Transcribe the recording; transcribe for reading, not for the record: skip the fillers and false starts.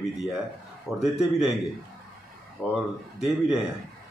भी दिया है और देते भी रहेंगे और दे भी रहे हैं।